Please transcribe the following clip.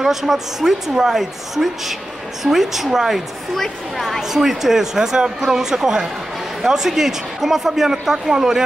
Negócio chamado Switch Ride. Switch Ride. Switch Ride. Switch, isso, essa é a pronúncia correta. É o seguinte, como a Fabiana tá com a Lorena